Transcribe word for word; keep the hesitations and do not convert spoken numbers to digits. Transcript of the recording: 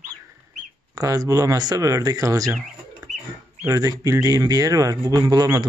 Kaz bulamazsam ördek alacağım. Ördek bildiğim bir yer var. Bugün bulamadım.